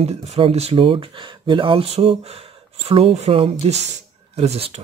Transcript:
From this load will also flow from this resistor.